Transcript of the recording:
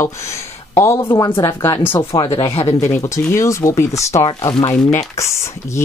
All of the ones that I've gotten so far that I haven't been able to use will be the start of my next year.